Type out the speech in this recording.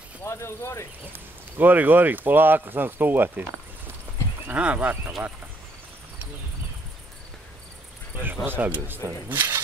Gori, gori, polako, samo to uvati. Aha, vata, vata. Sablju stavi.